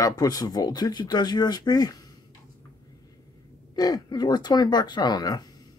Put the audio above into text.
Outputs the voltage. It does USB. Yeah, it's worth 20 bucks. I don't know.